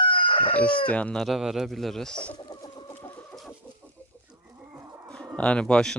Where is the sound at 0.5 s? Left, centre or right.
Centre.